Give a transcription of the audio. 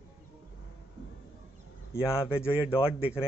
यहाँ पे जो ये डॉट दिख रहे